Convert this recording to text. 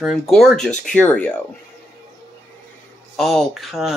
Gorgeous curio. All kinds.